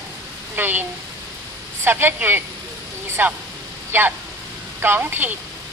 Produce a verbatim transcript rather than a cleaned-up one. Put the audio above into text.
年十一月二十日，港鐵。